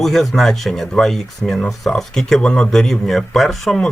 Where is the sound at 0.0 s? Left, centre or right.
Centre.